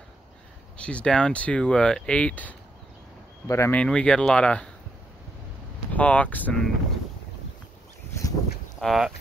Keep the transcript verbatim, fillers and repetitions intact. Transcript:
She's down to uh, eight, but I mean, we get a lot of hawks and uh,